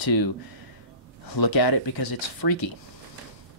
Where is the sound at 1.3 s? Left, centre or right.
Left.